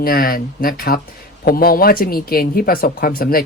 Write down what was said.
งานนะครับ ผมมองว่าจะมีเกณฑ์ที่ประสบความสำเร็จ